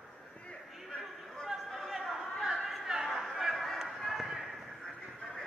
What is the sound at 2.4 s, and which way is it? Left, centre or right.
Chatter, centre.